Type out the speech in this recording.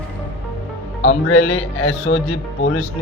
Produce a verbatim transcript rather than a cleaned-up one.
Amreli SOG પોલીસની.